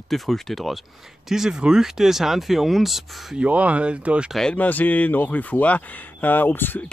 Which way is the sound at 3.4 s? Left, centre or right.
Right.